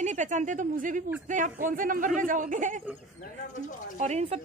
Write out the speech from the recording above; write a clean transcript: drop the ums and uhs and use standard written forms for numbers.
नहीं पहचानते तो मुझे भी पूछते हैं आप कौन से नंबर में जाओगे। और इन सब।